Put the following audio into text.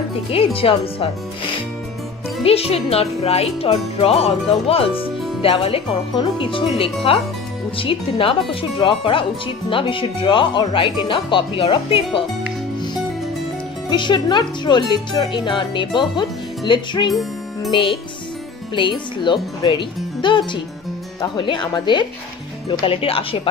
থেকে জার্মস হয়। We should not write or draw on the walls. দেওয়ালে কখনো কিছু লেখা উচিত না বা কিছু ড্র করা উচিত না। We should draw or write in a copy or a paper. We should not throw litter in our neighborhood. Littering makes place look very dirty. তাহলে আমাদের লোকালিটির আশেপাশে।